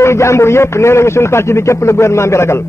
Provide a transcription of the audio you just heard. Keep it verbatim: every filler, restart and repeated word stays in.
Jàmbur yëpp nee nañu suñ parti bi képp la gouvernement bi ragal.